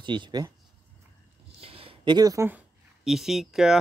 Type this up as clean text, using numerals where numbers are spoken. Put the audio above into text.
चीज़ पे। देखिए दोस्तों, इसी का।